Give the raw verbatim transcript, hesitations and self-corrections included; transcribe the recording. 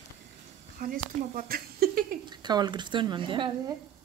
خانه است ما باد. کوال گرفتون من بیا. آره.